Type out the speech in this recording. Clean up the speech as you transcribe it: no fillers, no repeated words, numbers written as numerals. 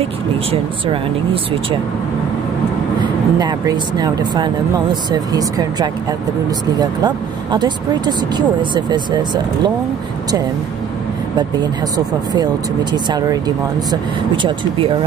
Speculation surrounding his future. Gnabry is now the final months of his contract at the Bundesliga club, are desperate to secure his services long term, but Bayern has so far failed to meet his salary demands, which are to be around.